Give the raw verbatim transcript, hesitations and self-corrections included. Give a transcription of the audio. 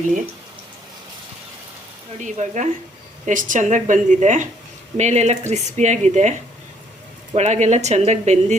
ನೋಡಿ, ಇವಾಗ ಎಷ್ಟು ಚೆಂದಾಗಿ ಬಂದಿದೆ. ಮೇಲೆಲ್ಲ ಕ್ರಿಸ್ಪಿಯಾಗಿದೆ, ಒಳಗೆಲ್ಲ ಚೆಂದಾಗಿ ಬೆಂದಿದೆ.